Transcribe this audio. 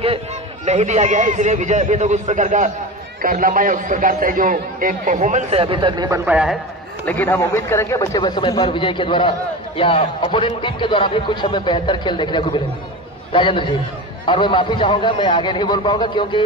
नहीं दिया गया है, इसलिए विजय अभी तक उस प्रकार का कारनामा या उस प्रकार से जो एक परफॉर्मेंस है अभी तक नहीं बन पाया है। लेकिन हम उम्मीद करेंगे बचे हुए समय पर विजय के द्वारा या अपोनेंट टीम के द्वारा भी कुछ हमें बेहतर खेल देखने को मिलेगा। राजेंद्र जी, और मैं माफी चाहूंगा, मैं आगे नहीं बोल पाऊंगा क्योंकि।